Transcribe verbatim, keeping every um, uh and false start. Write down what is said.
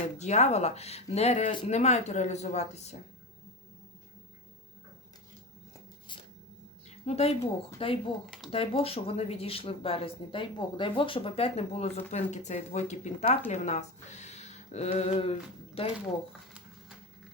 Дьявола не, ре... не мають реалізуватися. Ну, дай Бог, дай Бог, дай Бог, щоб вони відійшли в березні. Дай Бог, дай Бог, щоб опять не було зупинки цієї двойки пентаклів в нас. Е, дай Бог.